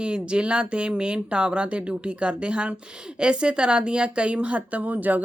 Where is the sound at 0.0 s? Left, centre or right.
Right.